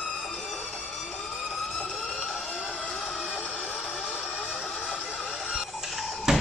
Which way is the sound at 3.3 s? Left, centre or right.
Centre.